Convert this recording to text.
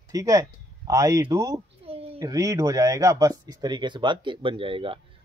ठीक है, I do read हो जाएगा। बस इस तरीके से वाक्य बन जाएगा।